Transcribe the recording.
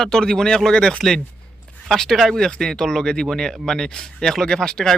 তোর জীবনে একলগে দেখছলেন 5 টাকা এগু দেখছলেন তোর লগে জীবনে, মানে একলগে 5 টাকা।